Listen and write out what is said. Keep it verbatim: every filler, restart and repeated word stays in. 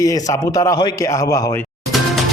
એ સાપુતારા હોય કે આહવા હોય.